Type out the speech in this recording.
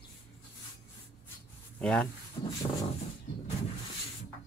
Ayan.